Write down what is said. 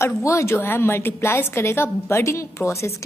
और वह जो है मल्टीप्लाइज करेगा बडिंग प्रोसेस के।